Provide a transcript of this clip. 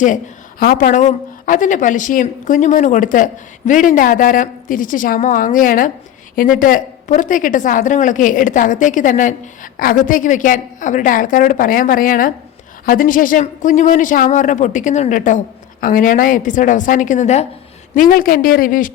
ആ പണവും അതിന്റെ പലിശയും കുഞ്ഞുമോന് കൊടുത്ത് വീടിന്റെ ആധാരം തിരിച്ച് ശ്യാമ വാങ്ങുകയാണ്. എന്നിട്ട് പുറത്തേക്കിട്ട സാധനങ്ങളൊക്കെ എടുത്ത് അകത്തേക്ക് വെക്കാൻ അവരുടെ ആൾക്കാരോട് പറയാണ്. അതിനുശേഷം കുഞ്ഞുമോന് ശ്യാമ ഒരെണ്ണം പൊട്ടിക്കുന്നുണ്ട് കേട്ടോ. അങ്ങനെയാണ് ആ എപ്പിസോഡ് അവസാനിക്കുന്നത്. നിങ്ങൾക്ക് എന്റെ റിവ്യൂ.